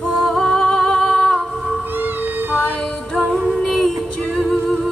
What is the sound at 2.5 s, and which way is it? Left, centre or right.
Music, left.